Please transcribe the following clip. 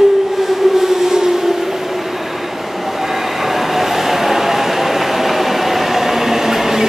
(no speech)